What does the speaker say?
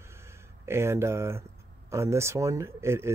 And on this one, it